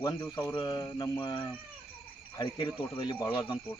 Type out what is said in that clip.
ಒಂದು ದಿವಸ ಅವರು ನಮ್ಮ ಹಳಕೇರಿ ತೋಟದಲ್ಲಿ ಬಾಳುವಾಜನ್ ತೋಟ.